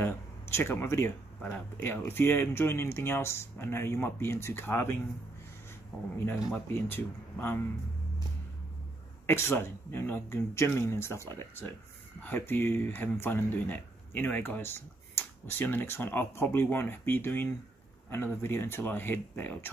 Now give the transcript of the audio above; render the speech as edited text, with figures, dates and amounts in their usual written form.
Check out my video. But yeah, if you're enjoying anything else, I know you might be into carving, or you know, might be into exercising, you know, like gymming and stuff like that. So I hope you having fun in doing that. Anyway, guys, we'll see you on the next one. I probably won't be doing another video until I head back.